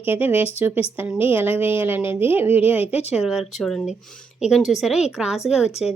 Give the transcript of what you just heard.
అయితే వేసి చూపిస్తానండి ఎలా వేయాలనేది. వీడియో అయితే చివరి వరకు చూడండి. ఇక చూసారా, ఈ క్రాస్గా వచ్చేది.